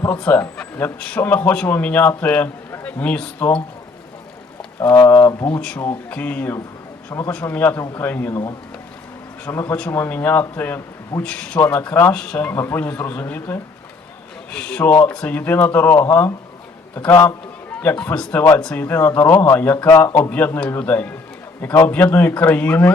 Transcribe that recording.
Про це. Якщо ми хочемо міняти місто, Бучу, Київ, що ми хочемо міняти Україну, що ми хочемо міняти будь-що на краще, ми повинні зрозуміти, що це єдина дорога, така як фестиваль, це єдина дорога, яка об'єднує людей, яка об'єднує країни.